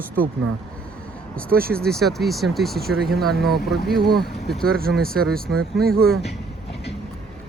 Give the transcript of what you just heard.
Доступна. 168 тисяч оригінального пробігу, підтверджений сервісною книгою.